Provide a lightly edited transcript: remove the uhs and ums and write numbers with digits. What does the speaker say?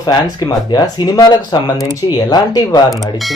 Fans కి మధ్య సినిమాలకు సంబంధించి ఎలాంటి వార్ నడిచి.